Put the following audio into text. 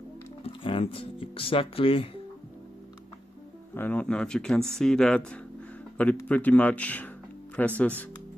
And exactly, I don't know if you can see that, but it pretty much presses.